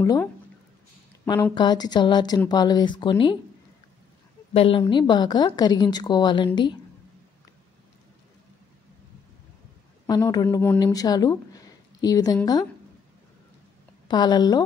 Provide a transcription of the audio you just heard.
మనం కాచి చల్లార్చిన పాలు వేసుకొని బెల్లంని బాగా కరిగించుకోవాలండి. మనం 2-3 నిమిషాలు ఈ విధంగా పాలల్లో.